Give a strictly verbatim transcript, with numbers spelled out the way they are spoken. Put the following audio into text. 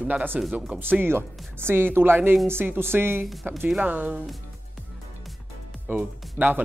Chúng ta đã sử dụng cổng C rồi, C to Lightning, C to C, thậm chí là ừ, đa phần.